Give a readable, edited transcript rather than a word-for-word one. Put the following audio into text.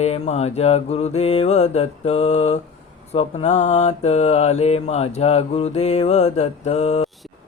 माझ्या गुरुदेव दत्त, स्वप्नात आले माझ्या गुरुदेव दत्त.